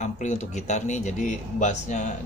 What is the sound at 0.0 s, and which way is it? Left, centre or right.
A man's voice, left.